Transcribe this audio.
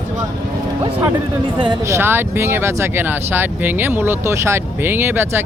ওই 60 নিচে হলে। 60 ভেঙে বেচা কেনা, 60 ভেঙে, মূলত 60 ভেঙে বেচা।